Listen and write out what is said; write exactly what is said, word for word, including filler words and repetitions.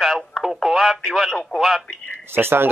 Uko wapi wala uko wapi. Sasa.